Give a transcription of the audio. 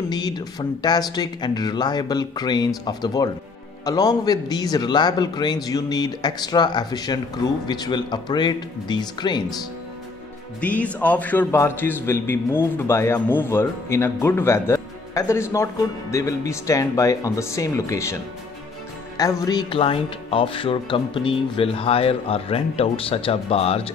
Need fantastic and reliable cranes of the world. Along with these reliable cranes, you need extra efficient crew which will operate these cranes. These offshore barges will be moved by a mover in a good weather. Weather is not good, they will be standby on the same location. Every client offshore company will hire or rent out such a barge.